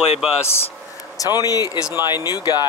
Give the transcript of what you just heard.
Bus. Tony is my new guy.